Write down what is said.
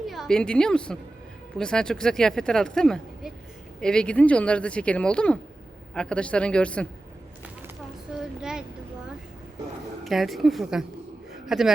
Beni dinliyor musun? Bugün sana çok güzel kıyafetler aldık, değil mi? Evet. Eve gidince onları da çekelim, oldu mu? Arkadaşların görsün. Asansörler de var. Geldik mi Furkan? Hadi.